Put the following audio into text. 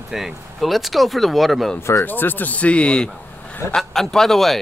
Thing. So let's go for the watermelon first, just to see. And by the way,